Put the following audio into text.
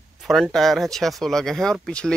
Front tyre है 6-16 के हैं और पिछले।